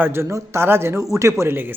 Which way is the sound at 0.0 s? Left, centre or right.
Right.